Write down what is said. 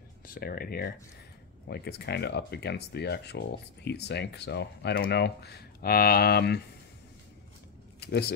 Say right here, like it's kind of up against the actual heat sink, so I don't know. This